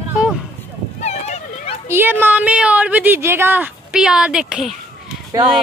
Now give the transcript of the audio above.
ये मामे और भतीजे का प्यार देखें। प्यार।